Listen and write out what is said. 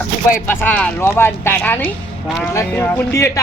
ભાઈ પાછા લોબા ટાટા નહીં એટલે તું કુંડીએ.